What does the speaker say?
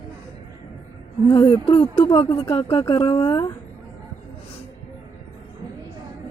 அது எப்படி உத்து பார்க்குது காக்கா கறவை.